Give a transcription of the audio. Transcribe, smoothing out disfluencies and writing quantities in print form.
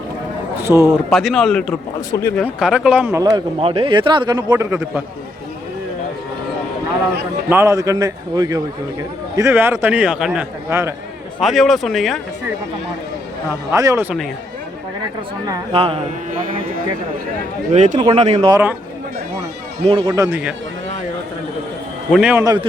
So ஒரு 14 litre பால் சொல்லியிருக்காங்க. கறக்கலாம், நல்லா இருக்கு மாடு. எத்தனாவது கன்று போட்டிருக்கிறது இப்போ? நாலாவது கன்று. Okay okay okay. இது வேறு தனியா கன்று வேறு. அது எவ்வளோ சொன்னீங்க? அது எவ்வளோ சொன்னீங்க? 18 சொன்னேன். ஆ. 15 கேட்குறேன். எத்தனை கொண்டாந்தீங்க இந்த வாரம்? மூணு. மூணு கொண்டு வந்தீங்க. ஒன்றே ஒன்று தான் விற்று.